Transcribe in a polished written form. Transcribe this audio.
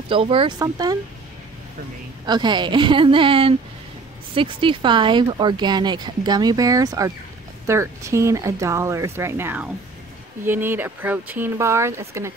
Over or something? For me. Okay, and then 65 organic gummy bears are $13 right now. You need a protein bar that's going to